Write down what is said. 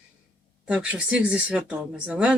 Так що всіх зі святами. Зелений.